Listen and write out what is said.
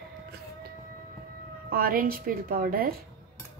Orange peel powder.